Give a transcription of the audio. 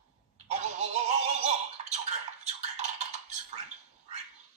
Whoa, whoa, whoa, whoa, whoa, whoa, whoa! It's okay, it's okay. He's a friend, right?